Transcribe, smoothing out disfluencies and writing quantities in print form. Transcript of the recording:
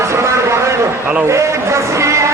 ہیلو۔